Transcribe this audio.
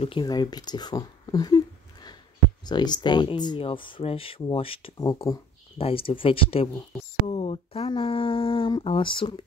Looking very beautiful. So you stir in your fresh washed ugu, that is the vegetable. So tanam, our soup.